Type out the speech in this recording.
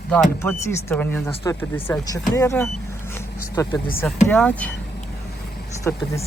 Далі по цій стороні на 154, 155, 150.